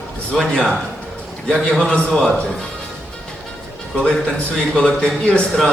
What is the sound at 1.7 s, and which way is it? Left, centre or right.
Speech, centre.